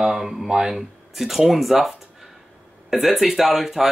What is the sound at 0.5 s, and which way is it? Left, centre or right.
Speech, centre.